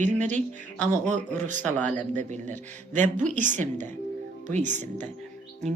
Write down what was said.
Bilmirik, amma o ruhsal aləmdə bilinir. Və bu isimdə.